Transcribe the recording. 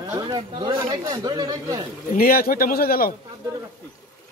নিয়ে ছয়টা মুছে দিল।